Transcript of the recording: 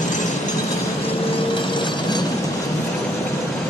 (no speech)